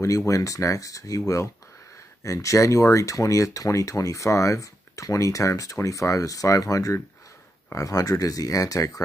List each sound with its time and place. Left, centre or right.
0.0 s speech: left